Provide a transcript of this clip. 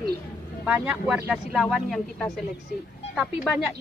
Banyak warga Silawan yang kita seleksi, tapi banyak